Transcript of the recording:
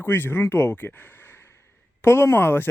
Якоїсь ґрунтовки. Поламалася.